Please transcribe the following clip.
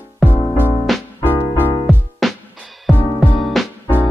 (no speech)